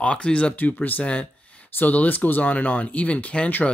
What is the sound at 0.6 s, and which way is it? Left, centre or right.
Speech, left.